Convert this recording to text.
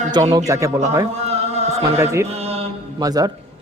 জনক যাকে বলা হয়, উসমান গাজীর মাজার।